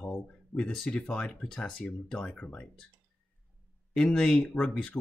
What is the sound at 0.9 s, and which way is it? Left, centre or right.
Speech, left.